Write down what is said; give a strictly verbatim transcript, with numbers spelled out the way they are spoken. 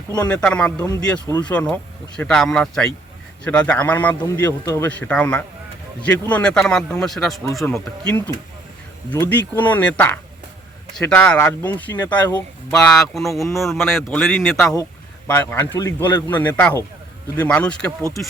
কোনো নেতার মাধ্যম দিয়ে সলিউশন হোক, সেটা আমরা চাই। সেটা যে আমার মাধ্যম দিয়ে হতে হবে সেটাও না, যে কোনো নেতার মাধ্যমে সেটা সলিউশন হতে। কিন্তু যদি কোনো নেতা, সেটা রাজবংশী নেতাই হোক বা কোনো অন্য মানে দলেরই নেতা হোক বা আঞ্চলিক দলের কোনো নেতা হোক, যদি মানুষকে প্রতি।